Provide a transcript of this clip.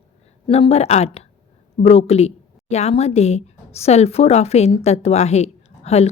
Number 8, broccoli. यामध्ये sulforaphane तत्व आहे.